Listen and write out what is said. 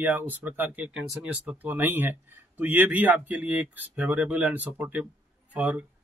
या उस प्रकार के टेंशनियस तत्व नहीं है, तो ये भी आपके लिए एक favourable and supportive for.